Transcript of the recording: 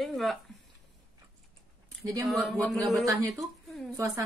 Enggak. Jadi yang buat nggak betahnya itu suasana.